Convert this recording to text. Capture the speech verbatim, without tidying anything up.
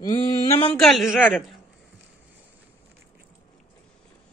На мангале жарят.